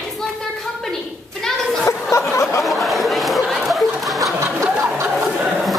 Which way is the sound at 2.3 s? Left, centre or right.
Left.